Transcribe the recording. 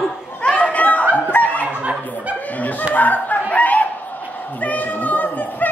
Oh no! I'm just saying he wasn't normal.